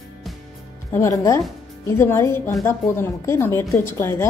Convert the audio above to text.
பாருங்க, இது மாதிரி வந்தால் போதும் நமக்கு. நம்ம எடுத்து வச்சுக்கலாம் இதை.